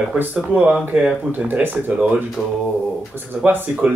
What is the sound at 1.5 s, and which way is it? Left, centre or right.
Speech, right.